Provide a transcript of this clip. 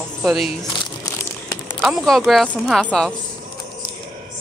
For these. I'm gonna go grab some hot sauce.